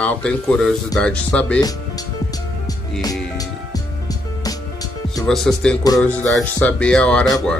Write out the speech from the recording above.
Tem curiosidade de saber. E se vocês têm curiosidade de saber, a hora é agora.